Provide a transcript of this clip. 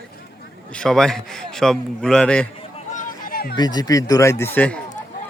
সবাই সবগুলারে বিজেপি দৌড়াই দিছে।